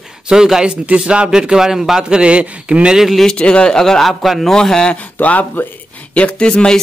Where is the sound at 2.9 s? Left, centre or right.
Centre.